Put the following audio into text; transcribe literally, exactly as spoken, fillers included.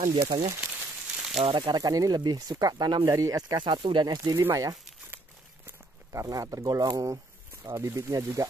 Biasanya rekan-rekan ini lebih suka tanam dari S K satu dan S J lima ya, karena tergolong bibitnya juga.